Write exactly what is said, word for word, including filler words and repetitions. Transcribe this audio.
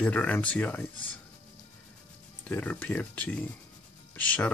Jitter M C Is, jitter P F T, shut.